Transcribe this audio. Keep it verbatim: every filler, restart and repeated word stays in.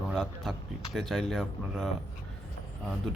রাত থাকতে চাইলে আপনারা।